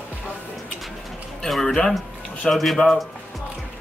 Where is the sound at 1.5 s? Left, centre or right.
Centre.